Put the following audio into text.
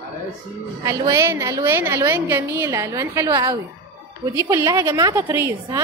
ألوان ألوان ألوان جميلة، ألوان حلوة قوي. ودي كلها يا جماعة تطريز ها.